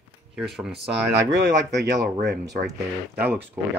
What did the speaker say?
Here's from the side. I really like the yellow rims right there. That looks cool.